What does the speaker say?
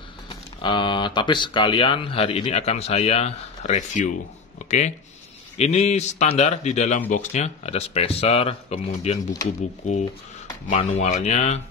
Tapi sekalian hari ini akan saya review. Oke. Ini standar di dalam boxnya ada spacer, kemudian buku-buku manualnya.